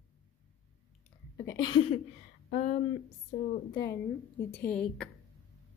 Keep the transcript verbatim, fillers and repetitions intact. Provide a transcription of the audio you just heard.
Okay. um, so then you take